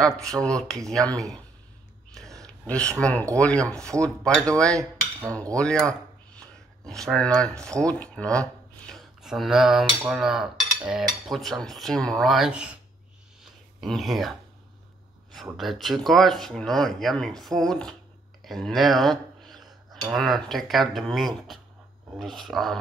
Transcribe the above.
Absolutely yummy. This Mongolian food, by the way, Mongolia is very nice food, you know. So now I'm gonna put some steamed rice in here. So that's it, guys, you know, yummy food. And now I'm gonna take out the meat. This.